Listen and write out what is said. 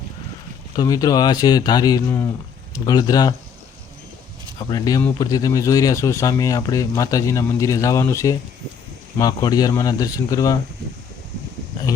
તો મિત્રો, આ છે ધારીનું ગળધરા. આપણે ડેમ ઉપરથી તમે જોઈ રહ્યા છો, સામે આપણે માતાજીના મંદિરે જવાનું છે, મા ખોડિયારમાંના દર્શન કરવા.